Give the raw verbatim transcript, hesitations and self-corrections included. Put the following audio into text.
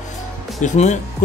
इसमें।